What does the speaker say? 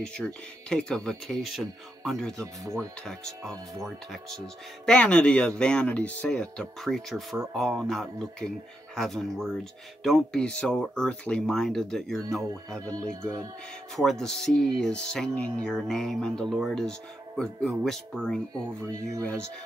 T-shirt. Take a vacation under the vortex of vortexes. Vanity of vanity, saith the preacher, for all not looking heavenwards. Don't be so earthly minded that you're no heavenly good. For the sea is singing your name, and the Lord is whispering over you as